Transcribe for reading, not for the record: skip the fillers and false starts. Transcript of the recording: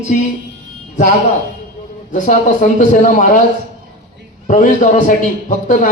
जागा जसं आता संत सेना महाराज प्रवेशद्वारासाठी फक्त.